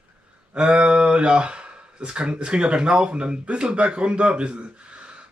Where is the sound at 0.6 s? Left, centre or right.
Right.